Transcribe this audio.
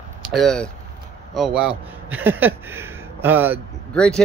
Oh wow. Great.